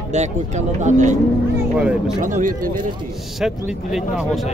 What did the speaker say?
Deco que ela dá 10. Olha aí, pessoal. No Rio tem direitinho. 7 litros de leite na roça aí.